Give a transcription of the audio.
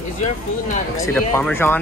Is your food not ready yet? See the Parmesan?